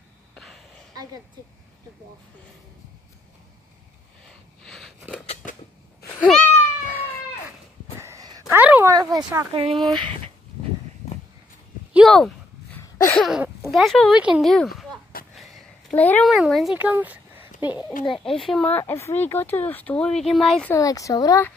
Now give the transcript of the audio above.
I gotta take the ball from you. I don't want to play soccer anymore. Yo, guess what we can do? What? Later when Lindsay comes, if we go to the store, we can buy some like soda.